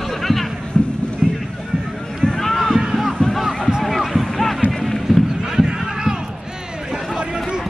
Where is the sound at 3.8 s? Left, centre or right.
Centre.